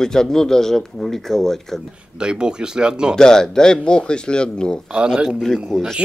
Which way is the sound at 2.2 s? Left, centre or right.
Centre.